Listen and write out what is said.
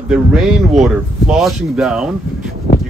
The rainwater flushing down. You